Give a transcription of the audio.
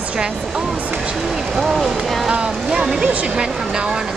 Dress. Oh, so cheap. Oh, yeah, maybe you should rent from now on.